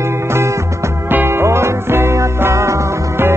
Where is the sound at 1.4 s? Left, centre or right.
Right.